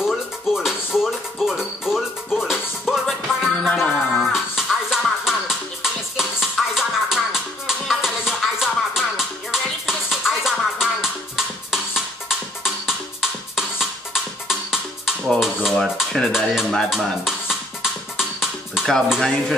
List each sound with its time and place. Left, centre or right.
0.0 s music: centre
4.3 s music: centre
15.8 s stir: centre
16.3 s music: centre